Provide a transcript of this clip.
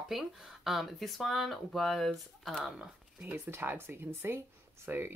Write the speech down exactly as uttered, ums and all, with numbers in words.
Um, this one was, um, here's the tag so you can see. So